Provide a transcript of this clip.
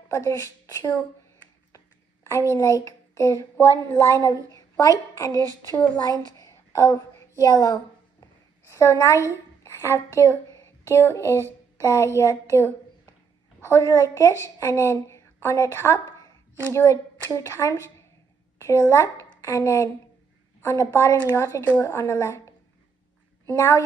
but there's two, I mean like there's one line of white and there's two lines of yellow. So now you have to do is that you have to hold it like this, and then on the top you do it two times to the left, and then on the bottom you also do it on the left. Now.